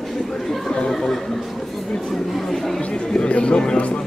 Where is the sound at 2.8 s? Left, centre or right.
Left.